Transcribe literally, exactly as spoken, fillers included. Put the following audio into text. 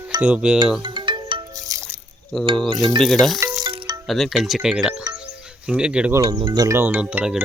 ಇದು ಬೇ ಇದು ಲಿಂಬೆ ಗಿಡ, ಅದೇ ಕಲ್ಚಿಕಾಯಿ ಗಿಡ. ಹಿಂಗೆ ಗಿಡಗಳು ಒಂದೊಂದಲ್ಲ ಒಂದೊಂದು ಥರ ಗಿಡ.